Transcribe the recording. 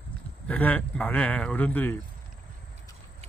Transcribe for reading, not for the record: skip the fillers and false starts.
대개 말에 어른들이.